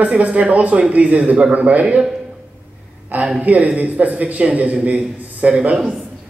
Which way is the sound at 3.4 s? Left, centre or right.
Right.